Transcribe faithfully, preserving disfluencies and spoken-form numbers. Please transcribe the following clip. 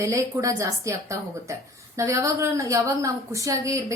ಬೆಲೆ ಕೂಡ ಜಾಸ್ತಿ ಆಗ್ತಾ ಹೋಗುತ್ತೆ. ನಾವ್ ಯಾವಾಗ ಯಾವಾಗ ನಾವು ಖುಷಿಯಾಗೇ ಇರ್ಬೇಕು.